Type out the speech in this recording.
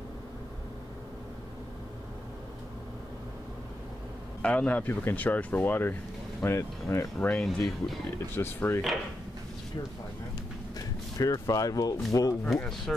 I don't know how people can charge for water when it rains. It's just free. It's purified, man. Purified. Well,